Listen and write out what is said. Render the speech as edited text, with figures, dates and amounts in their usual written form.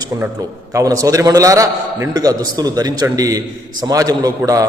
కున్నట్లు. కావున సోదరిమణులారా, నిండుగా దుస్తులు ధరించండి. సమాజంలో కూడా.